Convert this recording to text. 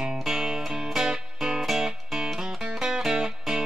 (no speech)